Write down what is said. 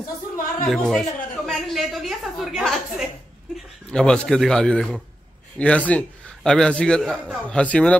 ससुर मार रहा है, वो सही लग रहा था। तो मैंने ले तो लिया ससुर के हाथ से। अब हंस के दिखा रही है, देखो ये हंसी, अभी हंसी कर, हंसी में ना।